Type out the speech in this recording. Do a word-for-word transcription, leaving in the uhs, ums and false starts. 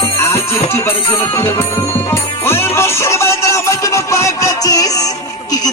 আজ একটি বারের জন্য খুলে বলুন। ওই বর্ষের বাড়িতে আমার জন্য কয়েকটা চিজ কি কি।